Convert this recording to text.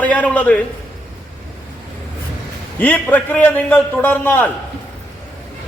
പറയാനുള്ളത്, ഈ പ്രക്രിയ നിങ്ങൾ തുടർന്നാൽ.